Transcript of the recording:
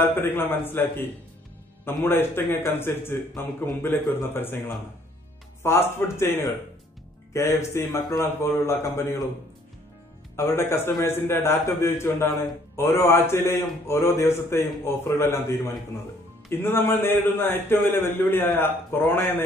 താല്പര്യങ്ങളെ മനസ്സിലാക്കി നമ്മുടെ ഇഷ്ടങ്ങൾക്കനുസരിച്ച് നമുക്ക് മുമ്പിലേക്ക് വരുന്ന പരസ്യങ്ങളാണ്. ഫാസ്റ്റ് ഫുഡ് ചെയിനുകൾ KFC, McDonald പോലുള്ള കമ്പനികളും അവരുടെ കസ്റ്റമേഴ്സിന്റെ ഡാറ്റ ഉപയോഗിച്ചുകൊണ്ടാണ് ഓരോ ആഴ്ചയിലെയും ഓരോ ദിവസത്തെയും ഓഫറുകളെല്ലാം തീരുമാനിക്കുന്നത്. ഇന്ന് നമ്മൾ നേരിടുന്ന ഏറ്റവും വലിയ വെല്ലുവിളിയായ കൊറോണയെ.